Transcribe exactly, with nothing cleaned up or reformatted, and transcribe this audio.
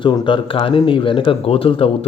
ఉంటారు, కానీ నీ వెనక గోతులు తవ్వుతూ.